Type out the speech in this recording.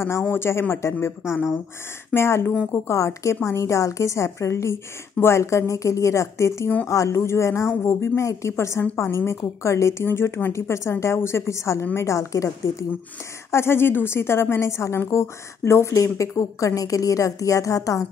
हो चाहे मटन में पकाना हो। मैं आलूओं को काट के पानी डाल के सेपरेटली बॉयल करने के लिए रख देती हूँ। आलू जो है ना वो भी मैं 80% पानी में कुक कर लेती हूँ, जो 20% है उसे फिर सालन में डाल के रख देती हूँ। अच्छा जी, दूसरी तरफ मैंने सालन को लो फ्लेम पे कुक करने के लिए रख दिया था।